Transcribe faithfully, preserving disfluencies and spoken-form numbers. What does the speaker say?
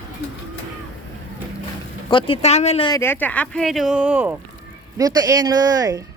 กดติดตามไว้เลย เดี๋ยวจะอัพให้ดู ดูตัวเองเลย